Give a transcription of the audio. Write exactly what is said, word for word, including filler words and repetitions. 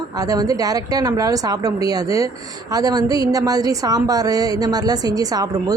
அதை வந்து டைரெக்டாக நம்மளால் சாப்பிட முடியாது. அதை வந்து இந்த மாதிரி சாம்பார் இந்த மாதிரிலாம் செஞ்சு சாப்பிடும்போது.